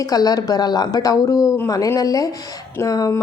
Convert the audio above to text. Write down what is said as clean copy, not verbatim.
Colour ಬರಲ್ಲ. But ಅವರು ಮನೆಯಲ್ಲೇ.